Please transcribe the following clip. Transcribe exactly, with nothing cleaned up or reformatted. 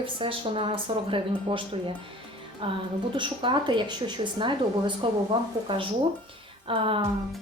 Все, що на сорок гривень коштує. А, ну, буду шукати, якщо щось знайду, обов'язково вам покажу. А,